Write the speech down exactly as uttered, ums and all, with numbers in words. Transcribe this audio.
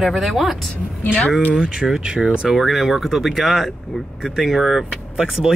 Whatever they want, you know? True, true, true. So we're gonna work with what we got. We're, good thing we're flexible.